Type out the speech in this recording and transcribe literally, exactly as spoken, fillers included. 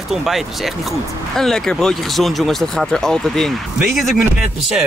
Ontbijt, is echt niet goed. Een lekker broodje gezond, jongens, dat gaat er altijd in. Weet je wat ik me nu net besef?